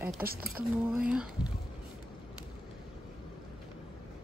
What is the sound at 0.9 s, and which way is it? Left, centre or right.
Speech, centre.